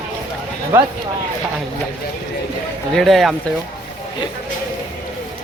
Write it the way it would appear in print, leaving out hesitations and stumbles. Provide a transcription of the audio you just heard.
बस lead आहे आमचं यो.